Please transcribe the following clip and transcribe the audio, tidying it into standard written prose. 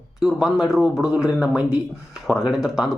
ಇವ್ರು ಬಂದ್ ಮಾಡ್ರು ಬಿಡೋದಿಲ್ಲ ರೀ ನಮ್ಮ ಮಂದಿ, ಹೊರಗಡೆಯಿಂದ ತಂದು.